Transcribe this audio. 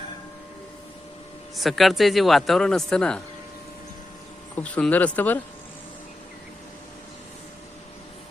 सकाळचं जे वातावरण असतं ना, खूप सुंदर असतं बरं.